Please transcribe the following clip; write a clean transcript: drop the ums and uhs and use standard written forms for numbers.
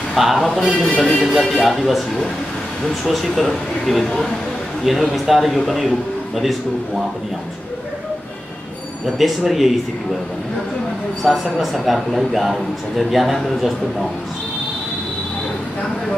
पहाडमा पनि जुन दलित जनजाति आदिवासी हो, जुन शोषित र पीडित हो, यिनीहरू बिस्तारै यो पनि रूप मधेसको रूप उहाँ पनि आउँछ र देशभरि यही स्थिति भयो भने शासक र सरकारको लागि गाह्रो हुन्छ, ज्ञानेन्द्र जस्तो नहोस्।